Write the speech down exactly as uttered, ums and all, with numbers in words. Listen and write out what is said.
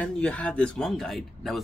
And you have this one guy that was